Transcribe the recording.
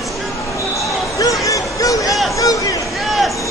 Scoot in, scoot in, scoot in, yes!